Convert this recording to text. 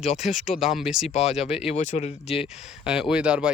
যথেষ্ট দাম বেশি পাওয়া যাবে এবছরের যে ওয়েদার বা।